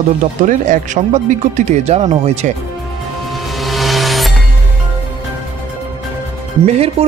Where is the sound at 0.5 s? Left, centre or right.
Right.